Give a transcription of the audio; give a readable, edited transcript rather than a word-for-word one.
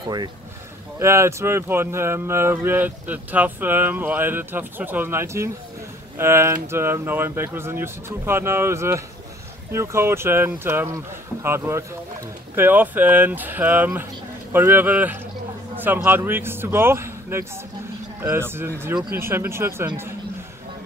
For you? Yeah, it's very important. We had a tough, or I had a tough 2019, and now I'm back with a new C2 partner, with a new coach, and hard work pay off. And but we have some hard weeks to go next in the European Championships, and.